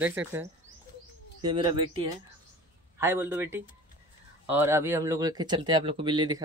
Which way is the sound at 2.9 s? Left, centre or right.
Centre.